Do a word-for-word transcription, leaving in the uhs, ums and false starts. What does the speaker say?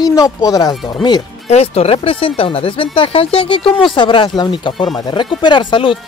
Y no podrás dormir. Esto representa una desventaja, ya que, como sabrás, la única forma de recuperar salud.